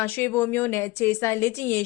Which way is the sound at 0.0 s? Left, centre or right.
Left.